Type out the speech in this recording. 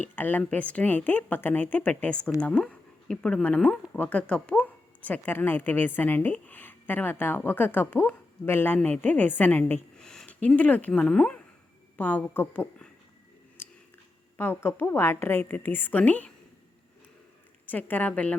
అల్లం పేస్ట్ని అయితే పక్కనైతే పెట్టేసుకుందాము. ఇప్పుడు మనము ఒక కప్పు చక్కెరను అయితే వేసానండి. తర్వాత ఒక కప్పు బెల్లాన్ని అయితే వేసానండి. ఇందులోకి మనము పావు కప్పు వాటర్ అయితే తీసుకొని చక్కెర బెల్లం.